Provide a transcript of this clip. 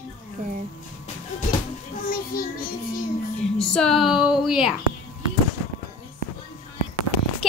Okay. So, yeah.